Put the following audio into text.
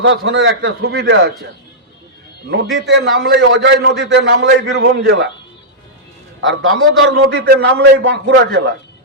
প্রশাসনের একটা সুবিধা আছে, নদীতে নামলেই, অজয় নদীতে নামলেই বীরভূম জেলা, আর দামোদর নদীতে নামলেই বাঁকুড়া জেলা।